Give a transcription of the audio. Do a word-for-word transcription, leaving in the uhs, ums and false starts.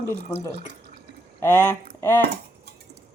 ഇരിപ്പുണ്ട്. ഏ ഏ.